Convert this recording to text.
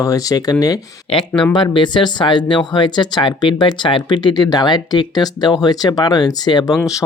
হয়েছে। এখানে 1 নাম্বার বেসের সাইজ নেওয়া হয়েছে 4 feet by 4 fit. এটি ঢালাই থিকনেস দেওয়া হয়েছে 12 ইঞ্চি এবং।